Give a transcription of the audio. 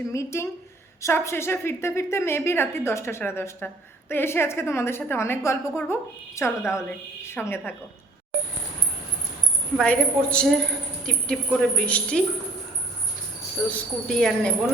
Meeting, সব শেষে ফিরতে ফিরতে মেবি রাত্রি 10টা 10:30। তো এসে আজকে তোমাদের সাথে অনেক গল্প করব, চলো তাহলে সঙ্গে থাকো। বাইরে পড়ছে টিপ টিপ করে বৃষ্টি, তো স্কুটি আর নেব।